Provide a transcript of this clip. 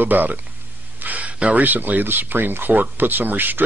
About it. Now, recently, the Supreme Court put some restrictions.